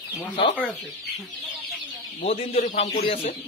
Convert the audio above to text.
চাওক, বহুদিন ধৰি ফাৰ্ম কৰি আছে।